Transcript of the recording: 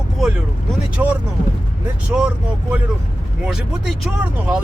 Кольору. Ну не чорного, не чорного кольору. Може бути й чорного, але.